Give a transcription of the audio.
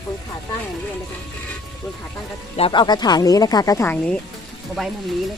บนขาตั้งอย่างนี้เลยนะคะ บนขาตั้งเราก็เอากระถางนี้นะคะ กระถางนี้มาไว้มุมนี้นะ